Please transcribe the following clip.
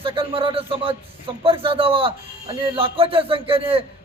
सकल मराठा समाज संपर्क साधावा आणि लाखोच्या संख्येने.